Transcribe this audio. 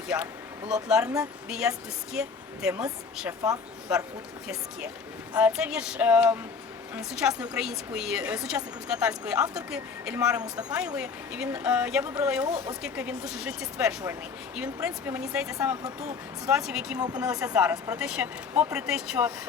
Uyar, bulutlarnı beyaz tüske, temiz, şeffaf, barhut feske. Це вірш сучасної кримськотатарської авторки Ельмари Мустафаєвої. І я вибрала його, оскільки він дуже життєстверджувальний. І він, в принципі, мені здається, саме про ту ситуацію, в якій ми опинилися зараз. Про те, що, попри те, що